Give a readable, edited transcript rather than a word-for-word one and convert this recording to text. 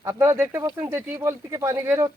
আপনারা দেখতে পাচ্ছেন যে টিউবওয়েল থেকে পানি বের হচ্ছে।